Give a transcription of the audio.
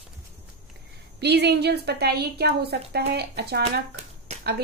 Please angels बताइए क्या हो सकता है अचानक।